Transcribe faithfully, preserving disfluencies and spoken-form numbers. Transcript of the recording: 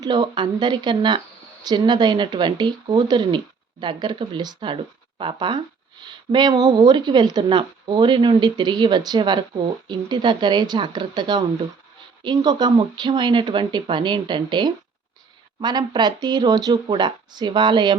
ఇంట్లో అందరికన్నా చిన్నదైనటువంటి కూతురిని దగ్గరకు పిలుస్తాడు. పాప, మేము ఊరికి వెళ్తున్నాం. ఊరి నుండి తిరిగి వచ్చే వరకు ఇంటి దగ్గరే జాగ్రత్తగా ఉండు. ఇంకొక ముఖ్యమైనటువంటి పని ఏంటంటే, మనం ప్రతిరోజు కూడా శివాలయం.